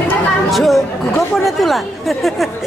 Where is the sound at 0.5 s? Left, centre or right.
Centre.